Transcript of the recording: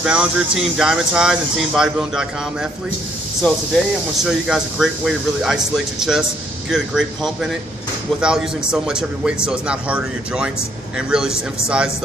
Ballinger, Team Dymatize and TeamBodybuilding.com athlete. So today I'm going to show you guys a great way to really isolate your chest, get a great pump in it without using so much heavy weight so it's not hard on your joints, and really just emphasizes the